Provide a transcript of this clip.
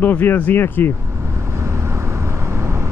Rodoviazinha aqui.